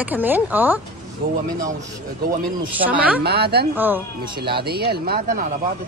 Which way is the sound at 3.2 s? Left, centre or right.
Right.